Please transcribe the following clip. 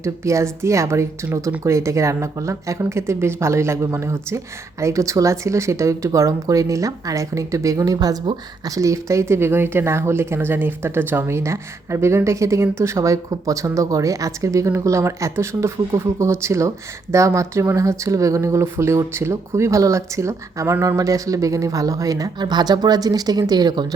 একটু পেঁয়াজ দিয়ে আবার একটু নতুন করে এটাকে রান্না করলাম। এখন খেতে বেশ ভালোই লাগবে মনে হচ্ছে। আর একটু ছোলা ছিল, সেটাও একটু গরম করে নিলাম। আর এখন একটু বেগুনি ভাজবো। আসলে ইফতারিতে বেগুনিটা না হলে কেন জানি ইফতারটা জমেই না। আর বেগুনিটা খেতে কিন্তু সবাই খুব পছন্দ করে। আজকের বেগুনিগুলো আমার এত সুন্দর ফুলকো ফুলকো হচ্ছিল, দেওয়া মাত্রই মনে হচ্ছিল বেগুনিগুলো ফুলে উঠছিল, খুবই ভালো লাগছিল। আমার নর্মালি আসলে বেগুনি ভালো হয় না। আর ভাজা পোড়া জিনিসটা কিন্তু এরকম।